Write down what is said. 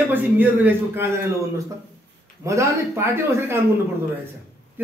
पछि मेयर नभएपछि कहाँ जाने ल भन्नुहोस् त। मजाले पार्टीमा बसेर काम गर्नु पर्दो रहेछ।